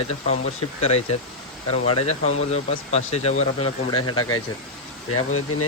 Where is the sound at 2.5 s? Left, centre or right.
Left.